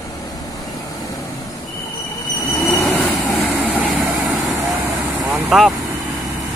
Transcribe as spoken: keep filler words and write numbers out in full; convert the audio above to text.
Mantap.